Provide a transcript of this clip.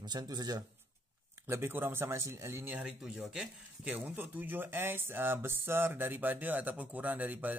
Macam tu saja. Lebih kurang sama linear hari tu je, okey. Okey, untuk 7x besar daripada ataupun kurang daripada.